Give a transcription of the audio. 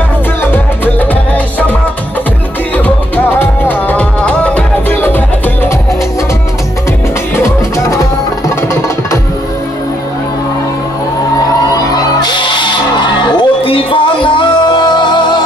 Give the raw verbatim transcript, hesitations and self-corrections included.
महफिल महफिल ऐ शमा फिरती हो कहाँ, महफिल महफिल ऐ शमा फिरती हो कहाँ। ओ दीवाना।